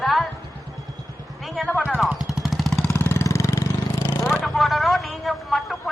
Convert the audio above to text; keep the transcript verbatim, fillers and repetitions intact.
நீங்க என்ன பண்ணணும்? ஓட்டு போடணும். நீங்க மட்டும்.